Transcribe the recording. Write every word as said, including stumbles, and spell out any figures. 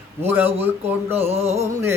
உறவு கொண்டோம்.